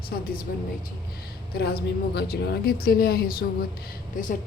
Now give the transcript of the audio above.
साधीच बनवायची. तर आज मी मुगाची डाळ घेतलेली आहे सोबत. त्यासाठी.